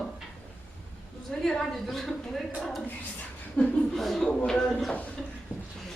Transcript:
Ну, взагалі радість дуже велика. Такому раді.